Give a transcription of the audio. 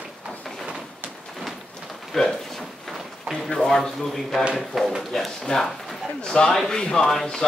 Good. Keep your arms moving back and forward. Yes. Now, side behind, side.